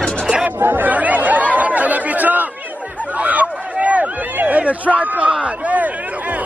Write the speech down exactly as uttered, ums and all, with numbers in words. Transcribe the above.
Turn that bitch up! And the tripod!